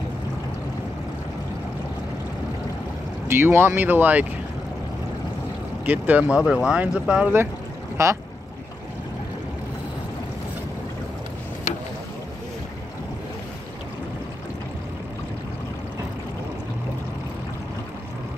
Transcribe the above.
Do you want me to, like, get them other lines up out of there? Huh?